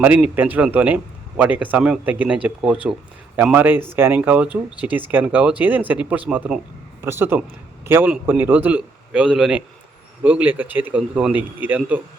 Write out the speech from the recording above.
మరిన్ని పెంచడంతోనే వాటి యొక్క సమయం తగ్గిందని చెప్పుకోవచ్చు. ఎంఆర్ఐ స్కానింగ్ కావచ్చు, సిటీ స్కాన్ కావచ్చు, ఏదైనా సరే రిపోర్ట్స్ మాత్రం ప్రస్తుతం కేవలం కొన్ని రోజులు వ్యవధిలోనే రోగుల యొక్క చేతికి అందుతోంది. ఇది ఎంతో.